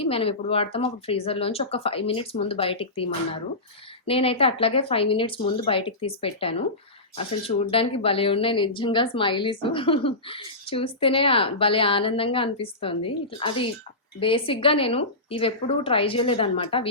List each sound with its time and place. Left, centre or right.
0.0 s speech: centre